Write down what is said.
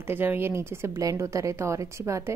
जाए, ये नीचे से ब्लेंड होता रहे तो और अच्छी बात है।